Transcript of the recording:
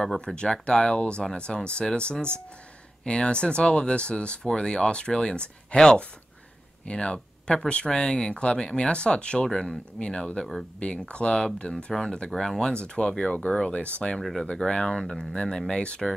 Rubber projectiles on its own citizens. You know, and since all of this is for the Australians' health, you know, pepper spraying and clubbing. I mean, I saw children, you know, that were being clubbed and thrown to the ground. One's a 12-year-old girl. They slammed her to the ground and then they maced her.